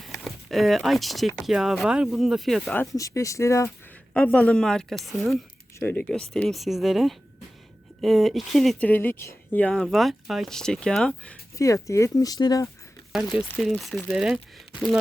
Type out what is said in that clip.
Ayçiçek yağı var. Bunun da fiyatı 65 lira. Abalı markasının, şöyle göstereyim sizlere. 2 litrelik yağ var. Ayçiçek yağı. Fiyatı 70 lira. Göstereyim sizlere. Bunlar